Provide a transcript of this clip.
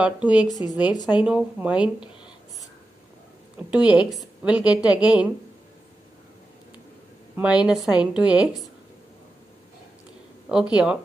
2x is there, sine of minus 2x will get again minus sine 2x. Okay,